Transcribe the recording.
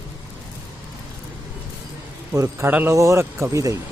ஒரு கடலோர கவிதை.